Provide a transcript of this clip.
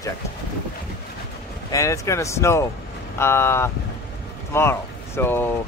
And it's gonna snow tomorrow. So.